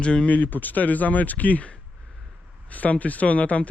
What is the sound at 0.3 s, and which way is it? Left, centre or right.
Speech, left.